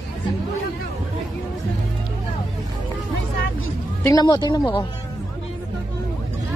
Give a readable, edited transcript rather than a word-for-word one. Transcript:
Tingnan mo, oh.